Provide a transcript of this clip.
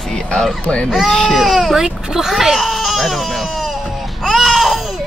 Outlandish shit. Like what? I don't know.